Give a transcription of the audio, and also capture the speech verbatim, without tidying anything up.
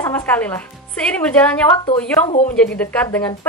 Sama sekali lah. Seiring berjalannya waktu, Yongho menjadi dekat dengan.